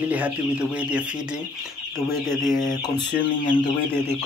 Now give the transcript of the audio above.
Really happy with the way they're feeding, the way that they're consuming, and the way that they